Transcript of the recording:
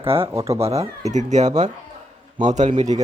টাকা অটো ভাড়া। এদিক দিয়ে আবার মাতুয়াইল মেডিকেল।